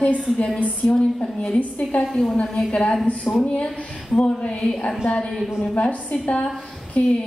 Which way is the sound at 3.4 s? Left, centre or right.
Left.